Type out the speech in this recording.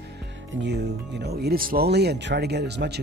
And you know, eat it slowly and try to get as much